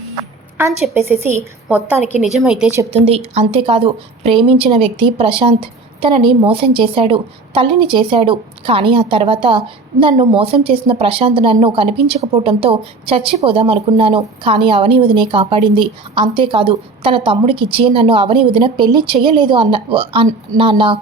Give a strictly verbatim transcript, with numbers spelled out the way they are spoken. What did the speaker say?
అని చెప్పేసేసి మొత్తానికి నిజమైతే చెప్తుంది. అంతేకాదు, ప్రేమించిన వ్యక్తి ప్రశాంత్ తనని మోసం చేశాడు, తల్లిని చేశాడు. కానీ ఆ తర్వాత నన్ను మోసం చేసిన ప్రశాంత్ నన్ను కనిపించకపోవటంతో చచ్చిపోదాం అనుకున్నాను. కానీ అవని వదినే కాపాడింది. అంతేకాదు, తన తమ్ముడికిచ్చి నన్ను అవని వదిన పెళ్లి చేయలేదు అన్న నాన్న.